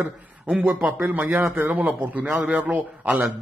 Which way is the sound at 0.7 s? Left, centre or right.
Right.